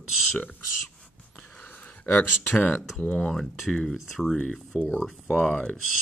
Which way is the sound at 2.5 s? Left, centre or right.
Left.